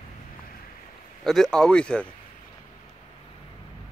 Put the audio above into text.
هذه A8 هذه.